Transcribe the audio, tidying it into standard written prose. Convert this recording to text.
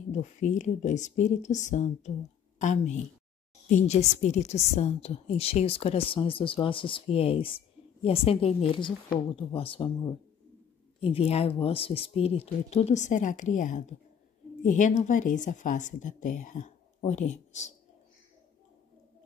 Do Filho, do Espírito Santo. Amém. Vinde, Espírito Santo, enchei os corações dos vossos fiéis e acendei neles o fogo do vosso amor. Enviai o vosso Espírito e tudo será criado, e renovareis a face da terra. Oremos.